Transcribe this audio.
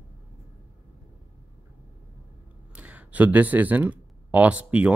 So this is an osteon.